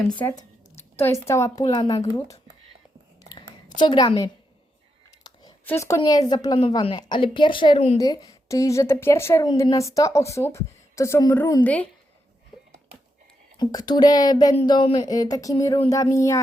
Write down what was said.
800. To jest cała pula nagród. W co gramy? Wszystko nie jest zaplanowane, ale pierwsze rundy, czyli że te pierwsze rundy na 100 osób, to są rundy, które będą takimi rundami.